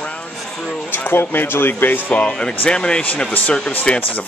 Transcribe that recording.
To quote Major League Baseball, an examination of the circumstances of